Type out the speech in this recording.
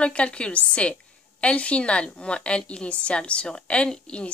Le calcul, c'est L final moins L initial sur L initial.